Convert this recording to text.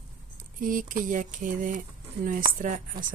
Y que ya quede nuestra.